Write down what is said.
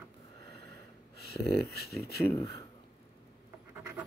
62.